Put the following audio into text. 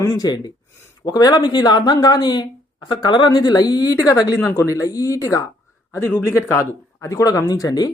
గమనించేయండి. ఒకవేళ మీకు ఇలా అర్థం కానీ అసలు కలర్ అనేది లైట్గా తగిలింది అనుకోండి, లైట్గా, అది డూప్లికేట్ కాదు, అది కూడా గమనించండి.